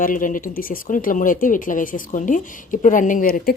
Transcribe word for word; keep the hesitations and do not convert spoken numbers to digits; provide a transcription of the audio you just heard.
వైర్లు రెండింటిని తీసేసుకొని ఇట్లా మూడు అయితే ఇట్లా వేసేసుకోండి. ఇప్పుడు రన్నింగ్ వైర్ అయితే.